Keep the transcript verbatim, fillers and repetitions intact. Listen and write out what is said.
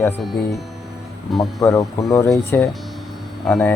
સુધી મકબરો ખુલ્લો રહે છે અને.